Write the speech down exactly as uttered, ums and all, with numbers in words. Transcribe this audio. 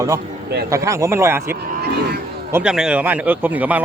เนาะ ถ้าข้างผมมันร้อยห้าสิบ ผมจำได้เออประมาณเออผมนี่ก็มา